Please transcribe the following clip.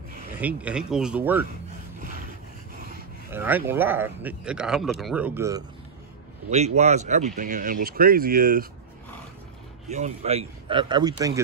And he goes to work. And I ain't gonna lie, it got him looking real good. Weight-wise, everything. And what's crazy is, you know, like, everything.